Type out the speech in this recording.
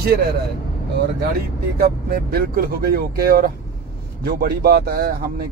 ये रह रहा है और गाड़ी पिकअप में बिल्कुल हो गई ओके। और जो बड़ी बात है, हमने।